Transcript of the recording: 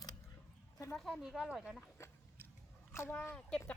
ฉันว่าแค่นี้ก็อร่อยแล้วนะ เพราะว่าเก็บจาก